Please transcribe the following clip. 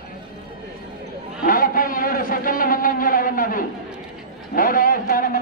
47 సెకండ్ల ముందంజలో ఉన్నది. మూడవ స్థానం.